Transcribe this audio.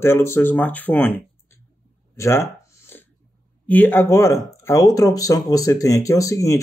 Tela do seu smartphone. Já? E agora, a outra opção que você tem aqui é o seguinte: